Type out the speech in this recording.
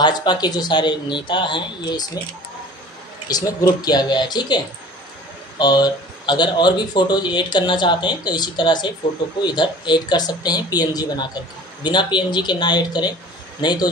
भाजपा के जो सारे नेता हैं ये इसमें ग्रुप किया गया है, ठीक है। और अगर और भी फ़ोटोज ऐड करना चाहते हैं तो इसी तरह से फ़ोटो को इधर ऐड कर सकते हैं PNG बना करके। बिना PNG के ना ऐड करें, नहीं तो।